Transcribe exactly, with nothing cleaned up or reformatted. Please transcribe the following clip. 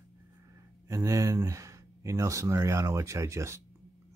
And then a Nelson Liriano, which I just